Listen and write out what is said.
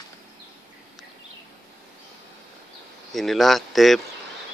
Inilah tip.